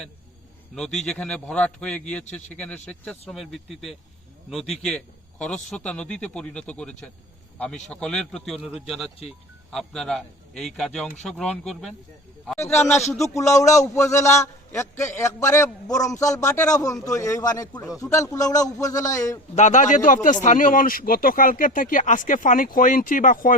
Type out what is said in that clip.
নদী যেখানে ভরাট হয়ে গিয়েছে সেখানে স্বেচ্ছাশ্রমের ভিত্তিতে নদীকে খরস্রোতা নদীতে পরিণত করেছেন। আমি সকলের প্রতি অনুরোধ জানাচ্ছি, আপনারা এই কাজে অংশগ্রহণ করবেন। গ্রাম না, শুধু কুলাউড়া উপজেলা একবারে বরমচাল বাটেরা পর্যন্ত এই মানে টোটাল কুলাউড়া উপজেলা। দাদা, যেহেতু আপনার স্থানীয় মানুষ, গতকালকে থেকে আজকে পানি কয় ইঞ্চি বা কয়